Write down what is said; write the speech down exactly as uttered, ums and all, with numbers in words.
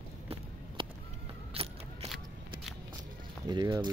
ये देखा।